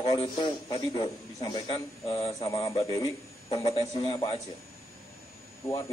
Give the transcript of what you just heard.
Itu tadi disampaikan sama Mbak Dewi, kompetensinya apa aja. Luar.